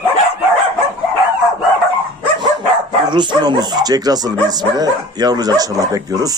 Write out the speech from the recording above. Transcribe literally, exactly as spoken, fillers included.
Bir Rus finomuz Jack Russell bir ismiyle yavrulayacak inşallah, bekliyoruz.